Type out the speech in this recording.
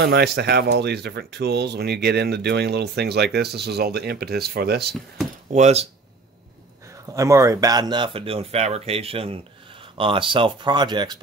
Nice to have all these different tools when you get into doing little things like this. This was all the impetus for this. Was I'm already bad enough at doing fabrication, self projects.